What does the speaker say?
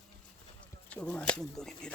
조금 아쉬운 돌입니다.